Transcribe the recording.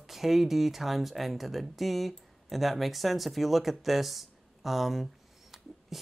KD times n to the d, and that makes sense. If you look at this,